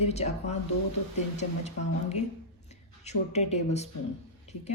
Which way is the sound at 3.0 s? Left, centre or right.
Left.